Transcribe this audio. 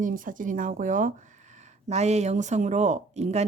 사진이 나오고요. 나의 영성으로 인간.